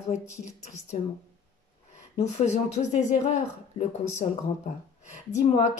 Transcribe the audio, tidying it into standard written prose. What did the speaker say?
Avoua-t-il tristement. Nous faisons tous des erreurs, le console Grandpa. Dis-moi,